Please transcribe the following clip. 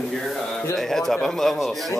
Hey, heads up, I'm a little slow.